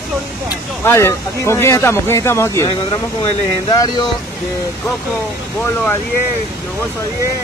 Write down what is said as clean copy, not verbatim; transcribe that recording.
Vale, ¿con quién estamos? ¿Con quién estamos aquí? Nos encontramos con el legendario de Coco, Bolo a 10, Logoso a 10.